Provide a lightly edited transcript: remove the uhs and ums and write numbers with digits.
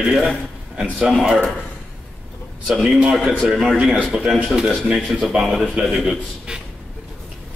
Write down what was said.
And some new markets are emerging as potential destinations of Bangladesh leather goods.